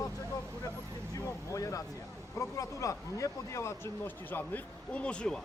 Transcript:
Które potwierdziło moje racje. Prokuratura nie podjęła czynności żadnych, umorzyła.